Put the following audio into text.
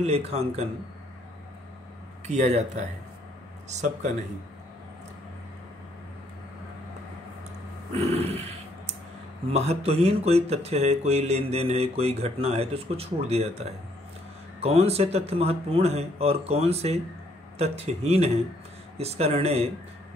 लेखांकन किया जाता है, सबका नहीं। महत्वहीन कोई तथ्य है, कोई लेन देन है, कोई घटना है तो उसको छोड़ दिया जाता है। कौन से तथ्य महत्वपूर्ण हैं और कौन से तथ्यहीन हैं, इसका निर्णय।